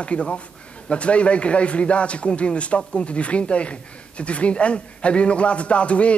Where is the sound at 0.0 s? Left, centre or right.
Left.